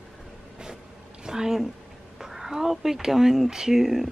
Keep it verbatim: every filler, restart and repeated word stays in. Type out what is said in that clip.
I am probably going to